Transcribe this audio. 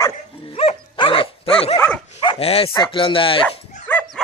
Klondike, tráelo. Eso, Klondike.